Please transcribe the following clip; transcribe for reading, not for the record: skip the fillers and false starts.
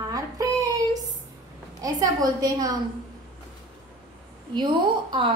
Are friends, ऐसा बोलते हैं हम। You.